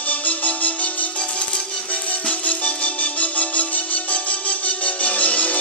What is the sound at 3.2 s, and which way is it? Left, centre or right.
Music, left.